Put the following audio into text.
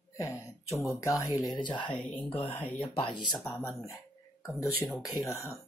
總共加起嚟咧就係應該係128蚊嘅，咁都算 OK 啦嚇。